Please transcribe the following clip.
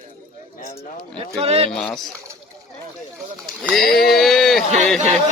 একটি রুই মাছ। এ হে হে।